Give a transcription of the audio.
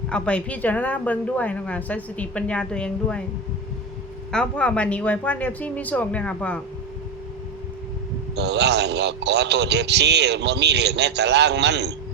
เอาไปพิจารณาเบิ่งด้วยนะคะใช้สติปัญญาตัวเองด้วย เอาพ่อบัดนี้อวยพร FC มีโชคนะคะพ่อ เออว่างั้นก็ขอโทษ FC บ่มีเลขในตารางมัน